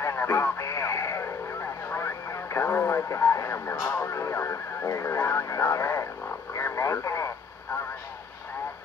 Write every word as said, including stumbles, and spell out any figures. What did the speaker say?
Speech. Kind of like a ham operator, only I'm not a ham operator.